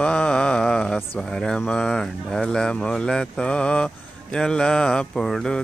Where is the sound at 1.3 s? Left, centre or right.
Centre.